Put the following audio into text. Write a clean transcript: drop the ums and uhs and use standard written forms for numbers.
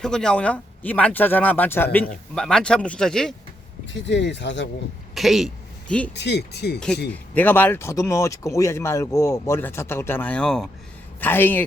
평균 나오냐? 이 만차잖아, 만차. 네. 만차 무슨 차지? TJ 440. K D T T K. G. 내가 말을 더듬어. 지금 오해하지 말고. 머리 다쳤다고 했잖아요. 다행히.